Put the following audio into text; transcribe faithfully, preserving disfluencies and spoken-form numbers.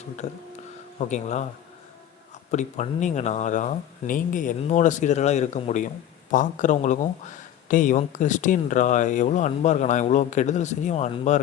சொல்லிட்டார். ஓகேங்களா? அப்படி பண்ணிங்கன்னா தான் நீங்கள் என்னோடய சீடர்களாக இருக்க முடியும். பார்க்குறவங்களுக்கும், டேய் இவன் கிறிஸ்டின்ரா, எவ்வளோ அன்பாக இருக்கான், நான் இவ்வளோ கெடுதல் செஞ்சு இவன் அன்பாக.